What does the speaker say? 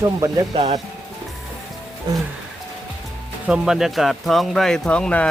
ชมบรรยากาศ ชมบรรยากาศท้องไร่ท้องนา